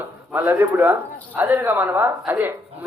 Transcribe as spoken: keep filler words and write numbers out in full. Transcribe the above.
మళ్ళీ అదే ఇప్పుడు. అదేగా మనవా? అదే.